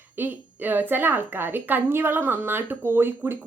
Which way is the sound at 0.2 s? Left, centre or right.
Right.